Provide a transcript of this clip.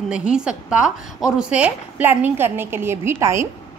नहीं सकता और उसे प्लानिंग करने के लिए भी टाइम।